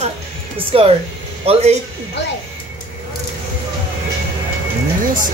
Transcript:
Score. All 8? All 8. Yes.